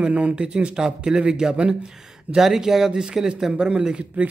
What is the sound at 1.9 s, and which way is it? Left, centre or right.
Speech, centre.